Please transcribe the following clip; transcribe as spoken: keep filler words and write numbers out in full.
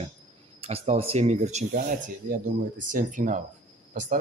Осталось семь игр в чемпионате, я думаю, это семь финалов. Постараюсь.